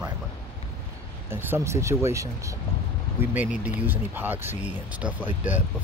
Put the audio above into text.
Primer. In some situations, we may need to use an epoxy and stuff like that, but